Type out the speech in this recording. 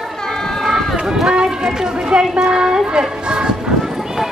ありがとうございます。